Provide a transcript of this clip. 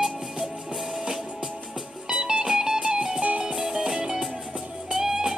(no speech)